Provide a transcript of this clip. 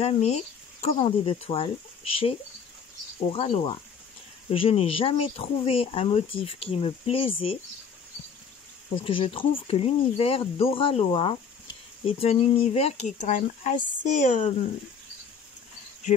Jamais commandé de toile chez Oraloa. Je n'ai jamais trouvé un motif qui me plaisait parce que je trouve que l'univers d'Oraloa est un univers qui est quand même assez... Je vais